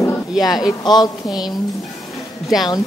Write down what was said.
Yeah, it all came down.